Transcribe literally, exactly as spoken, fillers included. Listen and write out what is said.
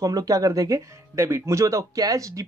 हम लोग क्या कर देंगे, डेबिट। मुझे बताओ कैश।